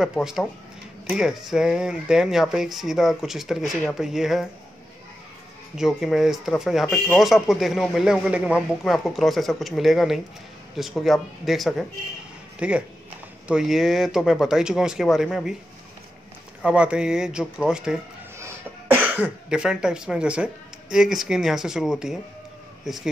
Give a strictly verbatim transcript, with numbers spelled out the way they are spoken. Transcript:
पहुंचता हूँ, ठीक है। सेम then यहाँ पे एक सीधा कुछ इस तरीके से यहाँ पे ये है जो कि मैं इस तरफ है। यहाँ पे क्रॉस आपको देखने को मिल रहे होंगे, लेकिन वहाँ बुक में आपको क्रॉस ऐसा कुछ मिलेगा नहीं जिसको कि आप देख सकें, ठीक है। तो ये तो मैं बता ही चुका हूँ इसके बारे में अभी। अब आते हैं ये जो क्रॉस थे डिफरेंट टाइप्स में, जैसे एक स्क्रीन यहाँ से शुरू होती है इसकी।